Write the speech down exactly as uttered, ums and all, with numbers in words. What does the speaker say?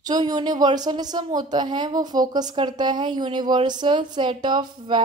जो यूनिवर्सलिज्म होता है वो फोकस करता है universal set of.